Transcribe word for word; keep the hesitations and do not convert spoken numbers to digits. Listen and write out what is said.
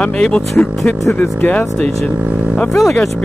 I'm able to get to this gas station. I feel like I should be.